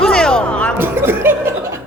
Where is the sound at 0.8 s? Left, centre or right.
Right.